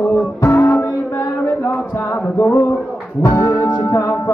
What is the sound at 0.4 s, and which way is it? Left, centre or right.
Music, left.